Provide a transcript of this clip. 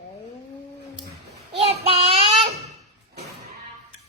Ya, Teh.